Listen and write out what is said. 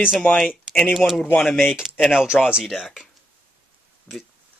Reason why anyone would want to make an Eldrazi deck.